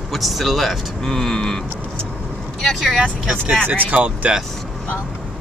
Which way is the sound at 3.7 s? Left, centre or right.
Right.